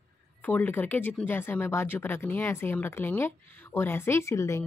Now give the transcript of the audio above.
Fold करके जितने जैसे हमें बाजू पर रखनी है ऐसे ही हम रख लेंगे और ऐसे ही सिल देंगे।